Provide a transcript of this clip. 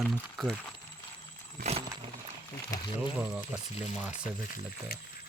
Cut. हे बघा कसले मासे भेटलं तर.